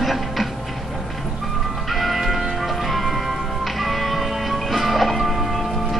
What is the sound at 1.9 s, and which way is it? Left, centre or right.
Church bell, centre.